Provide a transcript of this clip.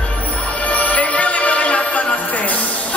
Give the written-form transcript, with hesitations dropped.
They really, really have fun on stage.